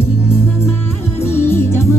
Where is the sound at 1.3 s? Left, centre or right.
Left.